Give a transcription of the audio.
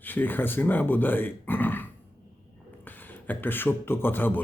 শেখ হাসিনা বোধহয় একটা সত্য কথা।